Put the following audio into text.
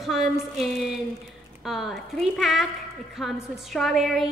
Comes in a 3-pack. It comes with strawberry.